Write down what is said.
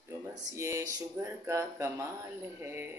तो बस ये शुगर का कमाल है।